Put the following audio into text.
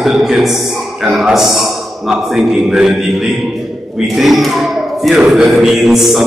Little kids and us not thinking very deeply, we think fear of death means.